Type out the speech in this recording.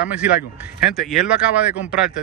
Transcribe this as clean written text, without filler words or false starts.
Déjame decir algo. Gente, y él lo acaba de comprar, te